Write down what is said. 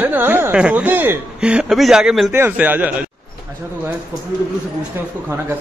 ना, छोड़ दे। अभी जाके मिलते हैं उससे, आजा। अच्छा तो गाइस पपलू टपलू से पूछते हैं उसको खाना कैसा।